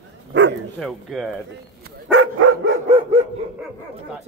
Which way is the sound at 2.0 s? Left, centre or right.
Right.